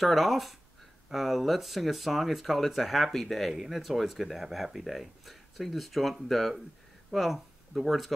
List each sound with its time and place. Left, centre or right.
0.0 s speech: centre